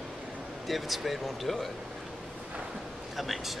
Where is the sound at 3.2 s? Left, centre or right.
Centre.